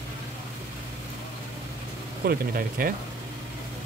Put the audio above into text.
코를 뜹니다. 이렇게.